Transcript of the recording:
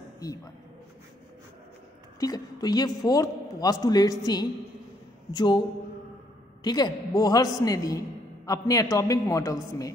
E1। ठीक है, तो ये फोर्थ पॉस्टुलेट्स थी जो, ठीक है, बोहर्स ने दी अपने एटॉमिक मॉडल्स में।